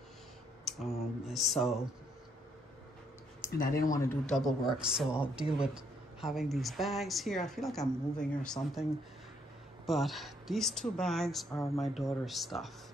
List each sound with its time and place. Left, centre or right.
0.7 s speech: centre
3.4 s speech: left
3.9 s speech: centre
9.8 s speech: centre